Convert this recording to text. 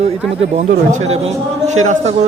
ইতিমধ্যে বন্ধ রয়েছে এবং সেই রাস্তাগুলো।